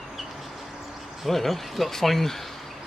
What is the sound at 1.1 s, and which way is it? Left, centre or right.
Speech, centre.